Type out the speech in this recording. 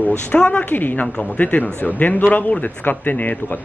下穴切りなんかも出てるんですよ。デンドラボールで使ってねとか。